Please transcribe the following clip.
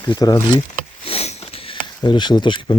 Півтора-дві. Вирішили трошки.